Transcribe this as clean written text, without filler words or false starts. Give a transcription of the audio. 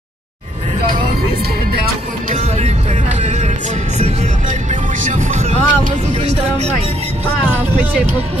Doar o veste de apă nu fac niciodată și o pot mișto. A, am văzut un tramvai. A, păi ce-ai făcut?